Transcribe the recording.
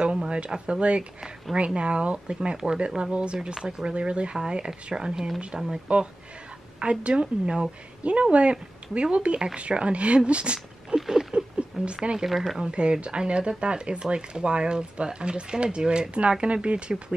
So much. I feel like right now, like my orbit levels are just like really, really high, extra unhinged. I'm like, oh, I don't know. You know what? We will be extra unhinged. I'm just gonna give her her own page. I know that that is like wild, but I'm just gonna do it. It's not gonna be too